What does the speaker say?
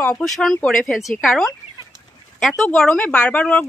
অপসারণ করে ফেলছি, কারণ এত গরমে বারবার ওরা।